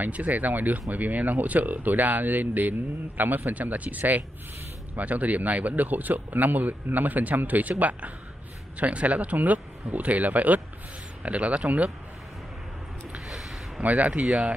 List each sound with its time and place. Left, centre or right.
0.0 s speech: right
8.7 s speech: right
13.3 s a sound: centre
13.8 s speech: right